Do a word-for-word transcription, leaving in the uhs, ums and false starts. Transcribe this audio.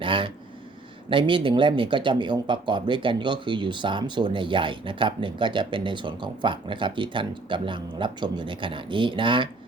นะ ในมีดหนึ่งเล่มนี่ก็จะมีองค์ประกอบด้วยกันก็คืออยู่ สาม ส่วนใหญ่ๆนะครับหนึ่งก็จะเป็นในส่วนของฝักนะครับที่ท่านกำลังรับชมอยู่ในขณะนี้นะ